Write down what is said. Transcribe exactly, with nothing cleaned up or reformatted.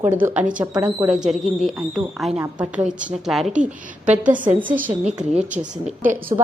కూడదు అని చెప్పడం కూడా జరిగింది అంటూ ఆయన అప్పట్లో ఇచ్చిన క్లారిటీ పెద్ద సెన్సేషన్ని క్రియేట్ చేసింది. అంటే.